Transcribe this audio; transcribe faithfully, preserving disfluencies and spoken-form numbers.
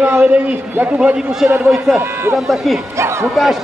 Má vedení, Jakub Hladík už je na dvojce, je tam taky Lukáš.